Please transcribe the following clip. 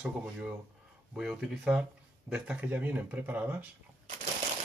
Como yo voy a utilizar de estas que ya vienen preparadas.